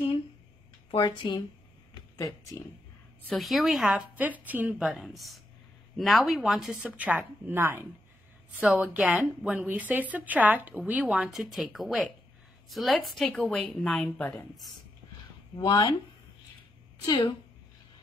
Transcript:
13, 14, 15. So here we have 15 buttons. Now we want to subtract 9. So again, when we say subtract, we want to take away. So let's take away 9 buttons. 1, 2,